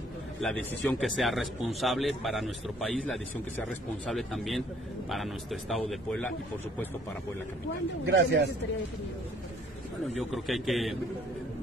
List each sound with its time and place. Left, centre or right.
0.4 s speech: centre
8.0 s speech: right
10.3 s speech: centre